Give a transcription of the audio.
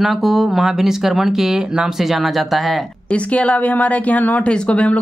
को महाभिनिष्क्रमण के नाम से जाना जाता है। इसके अलावा हमारा एक यहाँ नोट है, इसको भी हम लोग